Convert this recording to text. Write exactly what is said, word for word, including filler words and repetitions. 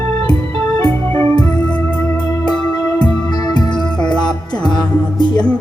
กลับจากเชียง